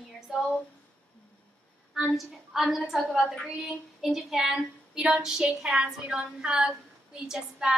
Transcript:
Years old. And I'm going to talk about the greeting. In Japan, we don't shake hands, we don't hug, we just bow.